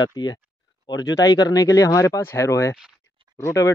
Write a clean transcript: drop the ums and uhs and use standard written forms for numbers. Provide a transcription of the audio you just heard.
जाती है। और जुताई करने के लिए हमारे पास हैरो है, रोटावेटर।